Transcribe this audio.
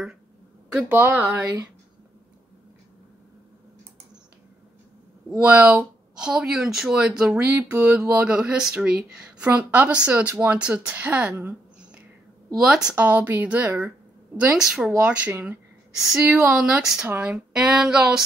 Goodbye. Well, hope you enjoyed the reboot LEGO history from episodes 1 to 10. Let's all be there. Thanks for watching. See you all next time, and I'll